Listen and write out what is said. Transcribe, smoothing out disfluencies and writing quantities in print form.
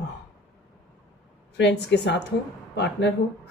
Friends के साथ हो, पार्टनर हो।